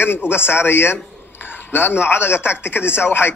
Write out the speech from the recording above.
Uga saarayeen laanno cadowga tacticadiisa waxay.